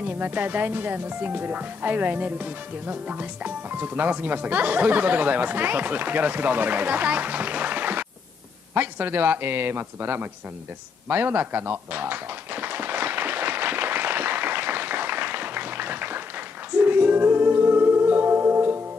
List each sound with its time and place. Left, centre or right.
0.0 s a man's voice: right
11.1 s tap: right
16.7 s music: right